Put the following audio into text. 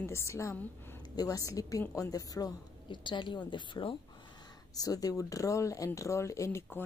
In the slum, they were sleeping on the floor, literally on the floor. So they would roll and roll any corner.